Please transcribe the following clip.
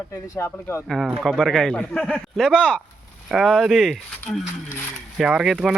చేపలు కాదు, కొబ్బరికాయలు లేబా. అది ఎవరికి ఎత్తుకున్నా.